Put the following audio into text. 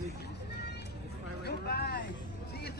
Goodbye. See you.